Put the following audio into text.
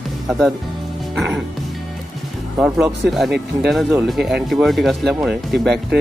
आता नॉरफ्लॉक्सिन आणि टिंडॅनाझोल हे अँटीबायोटिक असल्यामुळे ते बॅक्टेरिया.